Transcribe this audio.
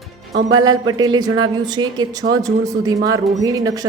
અંબાલાલ પટેલે જણાવ્યું છે કે 6 જૂન સુધીમાં રોહિણી નક્ષત્ર.